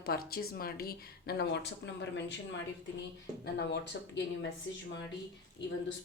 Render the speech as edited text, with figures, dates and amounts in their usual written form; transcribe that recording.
Purchase ಮಾಡಿ. ನನ್ನ WhatsApp number mention ಮಾಡಿರ್ತೀನಿ. ನನ್ನ ವಾಟ್ಸಪ್ಗೆ ನೀವು ಮೆಸೇಜ್ ಮಾಡಿ. ಈ ಒಂದು.